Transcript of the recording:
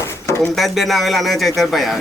ઉમતાજબેન આવેલા અને ચૈતરભાઈ આવે.